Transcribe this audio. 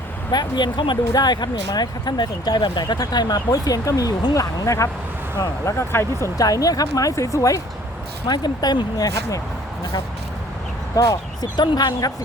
แวะเวียนเข้ามาดูได้ครับเนี่ยไม้ท่านใดสนใจแบบไหนก็ทักทายมาโป๊ยเซียนก็มีอยู่ข้างหลังนะครับ แล้วก็ใครที่สนใจเนี่ยครับไม้สวยๆ ไม้เต็มๆเนี่ยครับเนี่ยนะครับ ก็10ต้นพันครับ